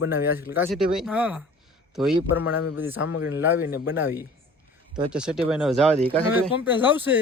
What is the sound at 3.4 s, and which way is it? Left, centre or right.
Speech, centre.